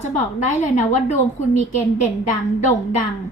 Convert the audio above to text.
จะบอกได้เลยนะว่าดวงคุณมีเกณฑ์เด่นดังโด่งดัง